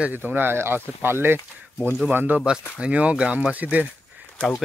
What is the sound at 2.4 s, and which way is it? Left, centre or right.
Speech, centre.